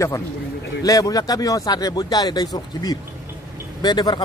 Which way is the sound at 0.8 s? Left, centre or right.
Left.